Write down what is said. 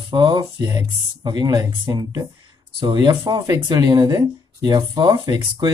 Of x, ஓகேங்களா? X into, so f of x value என்னது? F of x square.